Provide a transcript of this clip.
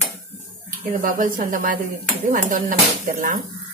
இது பபிள்ஸ் வந்த மாதிரி இருக்குது. வந்தோடனே நம்ம எடுத்துடலாம்.